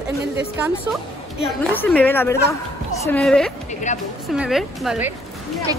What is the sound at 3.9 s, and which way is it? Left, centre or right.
Speech, left.